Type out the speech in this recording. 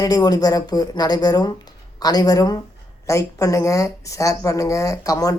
நேரடி ஒளிபரப்பு நடைபெறும். அனைவரும் லைக் பண்ணுங்கள், ஷேர் பண்ணுங்கள், கமெண்ட்.